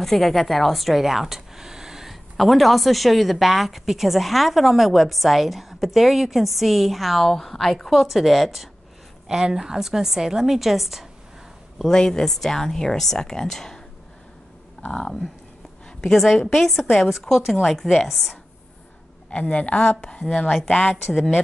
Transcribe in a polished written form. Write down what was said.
I think I got that all straight out. I wanted to also show you the back because I have it on my website, but there you can see how I quilted it. And I was going to say, let me just lay this down here a second. Because I was quilting like this, and then up, and then like that to the middle.